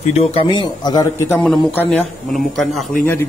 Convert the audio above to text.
Video kami agar kita menemukan ya, menemukan ahlinya di.